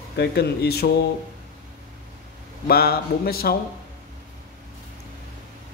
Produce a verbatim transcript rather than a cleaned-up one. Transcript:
Cây cần i ét ô ba bốn mét sáu.